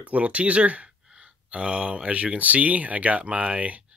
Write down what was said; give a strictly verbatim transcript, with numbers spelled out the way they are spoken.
Little teaser. Uh, as you can see, I got my